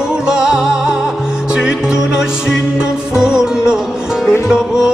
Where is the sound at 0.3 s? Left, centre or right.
Centre.